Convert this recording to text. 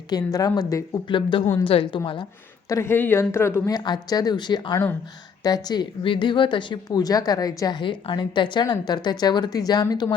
केंद्रामध्ये उपलब्ध होऊन जाईल तुम्हाला. तर हे यंत्र तुम्ही आजच्या दिवशी आणून त्याची विधिवत अशी पूजा करायची आहे आणि त्याच्यानंतर त्याच्यावरती ज्या मी तुम्हाला.